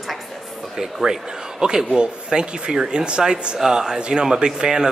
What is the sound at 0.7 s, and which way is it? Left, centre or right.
A man's voice, centre.